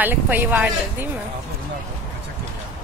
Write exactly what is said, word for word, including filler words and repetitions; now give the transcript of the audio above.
Payı vardır, değil mi? Abla bunlar kaçak yol ya.